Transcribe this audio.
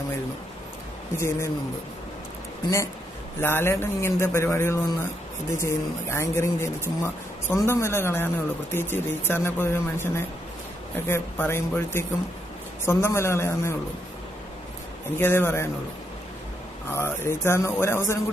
ഇത് ചെയ്യുന്നതിന് മുമ്പ്. പിന്നെ ലാലേട്ടൻ ഇങ്ങനത്തെ പരിപാടികൾ വന്ന് ഇത് ചെയ്യുന്ന ആങ്കറിങ് ചെയ്ത് ചുമ്മാ സ്വന്തം വില കളയാനേ ഉള്ളൂ. പ്രത്യേകിച്ച് രജിസാറിനെ പോലൊരു മനുഷ്യനെ ഒക്കെ പറയുമ്പോഴത്തേക്കും സ്വന്തം വില കളയാനേ ഉള്ളൂ. എനിക്കതേ പറയാനുള്ളൂ. രജിസാറിന് ഒരവസരം കൂടി.